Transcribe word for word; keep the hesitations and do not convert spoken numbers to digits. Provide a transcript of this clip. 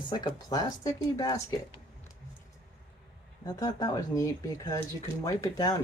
It's like a plasticky basket. I thought that was neat because you can wipe it down.